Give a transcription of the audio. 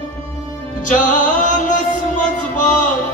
جانس منٛز۔